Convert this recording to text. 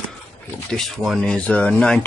This one is 9.